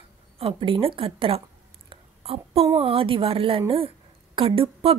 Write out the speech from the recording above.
அப்படின்னு கத்துறா. அப்பவும் ஆதி வரலன்னு கடுப்பாக.